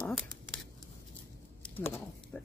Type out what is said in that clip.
off. Not all, but.